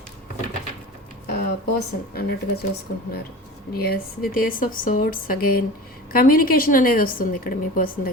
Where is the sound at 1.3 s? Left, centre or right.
Left.